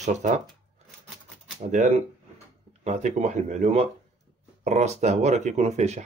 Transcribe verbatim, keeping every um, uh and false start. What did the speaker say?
قشرتها. غادي نعطيكم واحد المعلومة، الراس تا هو راه كيكونوا فيه شي.